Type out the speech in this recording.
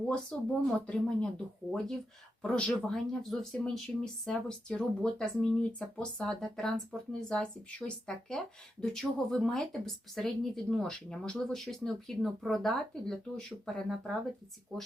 Способом отримання доходів, проживання в зовсім іншій місцевості, робота змінюється, посада, транспортний засіб, щось таке, до чого ви маєте безпосереднє відношення. Можливо, щось необхідно продати для того, щоб перенаправити ці кошти.